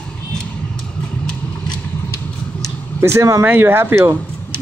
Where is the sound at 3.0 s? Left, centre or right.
Right.